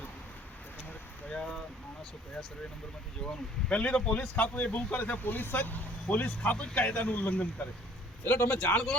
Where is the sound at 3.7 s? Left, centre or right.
Left.